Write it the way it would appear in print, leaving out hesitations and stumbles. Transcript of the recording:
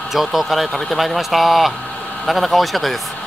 上等カレー食べてまいりました。なかなか美味しかったです。